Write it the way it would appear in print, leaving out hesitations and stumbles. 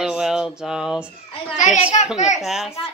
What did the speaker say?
LOL dolls. Gifts from the past.